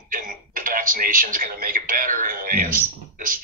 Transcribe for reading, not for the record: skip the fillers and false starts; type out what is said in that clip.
And the vaccination is going to make it better. And this.